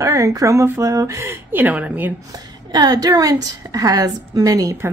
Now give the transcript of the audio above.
And Chromaflow, you know what I mean. Derwent has many